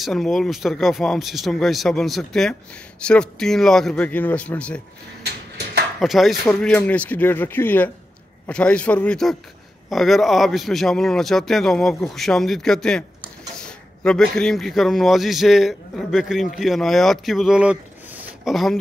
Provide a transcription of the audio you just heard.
अनमोल मुश्तरका farm system का हिस्सा बन सकते हैं सिर्फ 3 लाख रुपए की इन्वेस्टमेंट से। 28 फरवरी हमने इसकी डेट रखी हुई है। 28 फरवरी तक अगर आप इसमें शामिल होना चाहते हैं तो हम आपको खुश आमदीद कहते हैं। रब करीम की करम नवाजी से, रब करीम की अनायात की बदौलत। अल्हम्दुलिल्लाह।